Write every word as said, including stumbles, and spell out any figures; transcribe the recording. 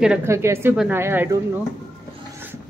रखा, कैसे बनाया I don't know.